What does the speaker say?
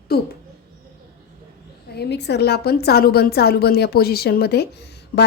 तूप. हे मिक्सरला आपण चालू बंद चालू बंद या पोझिशनमध्ये.